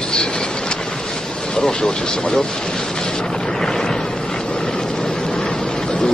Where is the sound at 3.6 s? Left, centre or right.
Centre.